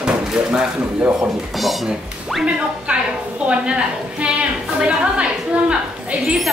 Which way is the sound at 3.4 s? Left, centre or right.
Right.